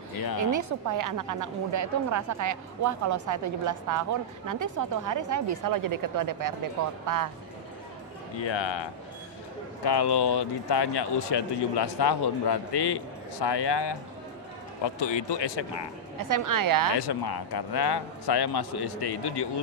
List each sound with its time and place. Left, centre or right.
0.4 s a woman's voice: right
8.4 s speech: left
9.8 s speech: left
15.0 s speech: left
16.2 s a woman's voice: right
17.1 s speech: left